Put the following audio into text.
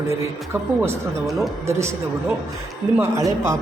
ಕಪ್ಪು ವಸ್ತ್ರವನ್ನು ಧರಿಸಿದವನು ನಿಮ್ಮ ಹಳೆ ಪಾಪ.